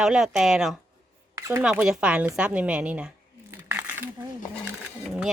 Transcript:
แล้วแต่เนาะ ส่วนมากเปิ้นจะฝานหรือสับนี่แม่นี่นะ เนี่ย